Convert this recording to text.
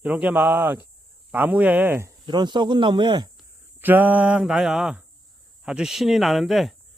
이런 게 막 나무에, 이런 썩은 나무에 쫙 나야 아주 신이 나는데.